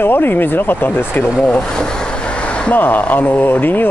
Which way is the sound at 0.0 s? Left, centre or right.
Left.